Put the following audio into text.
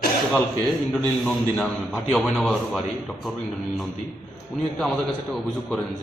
গতকালকে ইন্দ্রনীল নন্দী নাম, ভাটি অভয়নগর বাড়ি, ডক্টর ইন্দ্রনীল নন্দী, উনি একটা আমাদের কাছে একটা অভিযোগ করেন।